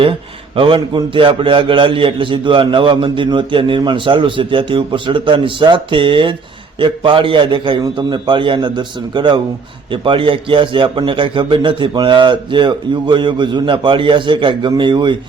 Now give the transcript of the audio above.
હવનકુંડથી આપણે આગળ હાલીએ એટલે સીધું આ નવા મંદિરનું અત્યારે નિર્માણ ચાલુ છે. ત્યાંથી ઉપર ચડતાની સાથે જ એક પાળિયા દેખાય. હું તમને પાળિયાના દર્શન કરાવું. એ પાળિયા ક્યાં છે આપણને કાંઈ ખબર નથી, પણ આ જે યુગો યુગો જૂના પાળિયા છે, કાંઈ ગમે એ હોય.